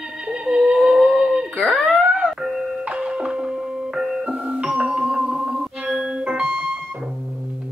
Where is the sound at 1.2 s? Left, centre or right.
Centre.